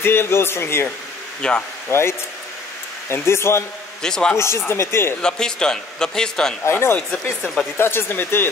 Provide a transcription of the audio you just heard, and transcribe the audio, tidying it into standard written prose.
Material goes from here. Yeah. Right? And this one pushes the material. The piston. The piston. I know, it's the piston, but it touches the material.